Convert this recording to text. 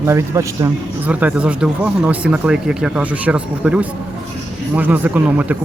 Навіть, бачите, звертайте завжди увагу на ось ці наклейки, як я кажу, ще раз повторюсь, можна зекономити.